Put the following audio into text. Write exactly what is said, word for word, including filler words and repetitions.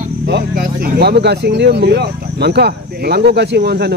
Umpama gasing dia mangkah, melanggar gasing orang sana.